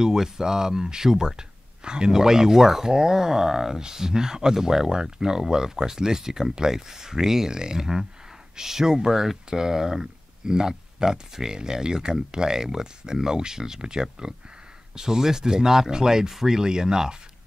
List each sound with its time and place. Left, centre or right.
0.0 s speech: centre